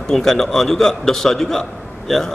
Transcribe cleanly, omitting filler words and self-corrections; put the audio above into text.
Ampunkan doa juga, dosa juga. Ya.